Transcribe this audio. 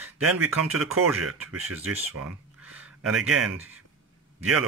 Then we come to the courgette, which is this one. And again, yellow.